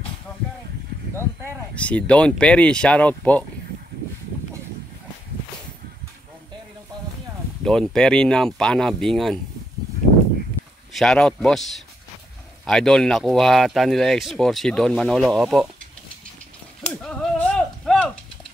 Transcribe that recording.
Si Don Perry, shoutout po. Don Perry ng Panabingan. Shoutout, boss. Idol, nakuha ata nila X4 si Don Manolo. Opo.